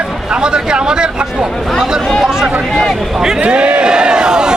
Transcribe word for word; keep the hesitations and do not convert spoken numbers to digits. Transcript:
আমাদেরকে আমাদের ভাগ্য আল্লাহর উপর ভরসা করে নির্ধারণ করতে হবে।